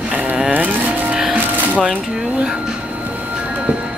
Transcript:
And I'm going to